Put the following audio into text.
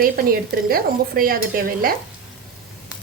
Fry பண்ணி எடுத்துருங்க. ரொம்ப ஃப்ரை ஆக தேவையில்லை.